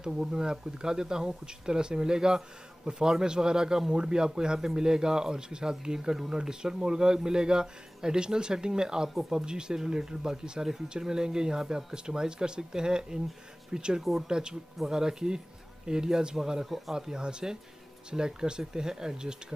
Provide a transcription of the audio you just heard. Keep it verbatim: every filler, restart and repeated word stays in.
तो वो भी मैं आपको दिखा देता हूँ। कुछ इस तरह से मिलेगा। परफॉर्मेंस वगैरह का मोड भी आपको यहाँ पे मिलेगा और इसके साथ गेम का do not disturb mode मिलेगा। एडिशनल सेटिंग में आपको पबजी से रिलेटेड बाकी सारे फीचर मिलेंगे। यहाँ पे आप कस्टमाइज़ कर सकते हैं इन फीचर को, टच वगैरह की एरियाज़ वगैरह को आप यहाँ से सिलेक्ट कर सकते हैं, एडजस्ट कर।